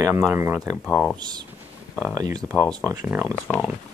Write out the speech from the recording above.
I'm not even going to take a pause. Use the pause function here on this phone.